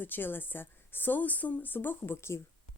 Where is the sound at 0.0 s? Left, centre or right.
Left.